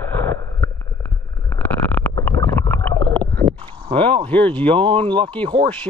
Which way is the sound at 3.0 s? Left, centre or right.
Centre.